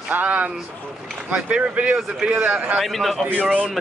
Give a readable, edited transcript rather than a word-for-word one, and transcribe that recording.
My favorite video is the video that has I mean, of your own.